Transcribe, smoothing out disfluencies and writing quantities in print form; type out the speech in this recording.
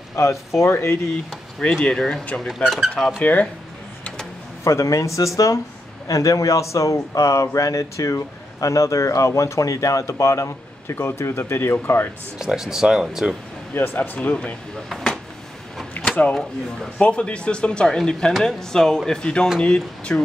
A 480 radiator, jumping back up top here, for the main system. And then we also ran it to another 120 down at the bottom to go through the video cards. It's nice and silent too. Yes, absolutely. So both of these systems are independent, so if you don't need to